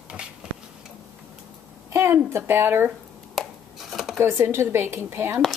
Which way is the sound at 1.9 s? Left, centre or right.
Right.